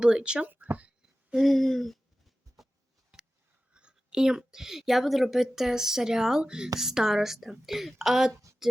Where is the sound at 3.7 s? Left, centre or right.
Centre.